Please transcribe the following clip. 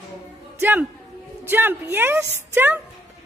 Jump! Jump! Yes! Jump!